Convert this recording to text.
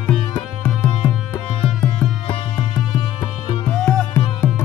(no speech)